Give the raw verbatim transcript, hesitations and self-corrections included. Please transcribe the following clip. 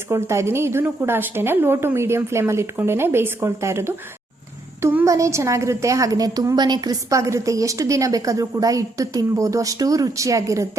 ಬೇಯಿಸ್ಕೊಳ್ತಾ ಇದ್ದೀನಿ. ಇದನ್ನು ಕೂಡ ಅಷ್ಟೇನೆ low to medium ಫ್ಲೇಮಲ್ಲಿ ಇಟ್ಕೊಂಡೇನೆ ಬೇಯಿಸ್ಕೊಳ್ತಾ ಇರೋದು. ತುಂಬಾನೇ ಚೆನ್ನಾಗಿರುತ್ತೆ, ಹಾಗೆಯೇ ತುಂಬಾನೇ ಕ್ರಿಸ್ಪ್ ಆಗಿರುತ್ತೆ. ಎಷ್ಟು ದಿನ ಬೇಕಾದರೂ ಕೂಡ ಇಟ್ಟು ತಿನ್ಬೋದು, ಅಷ್ಟು ರುಚಿಯಾಗಿರುತ್ತೆ.